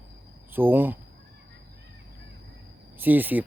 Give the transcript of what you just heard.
สูง 40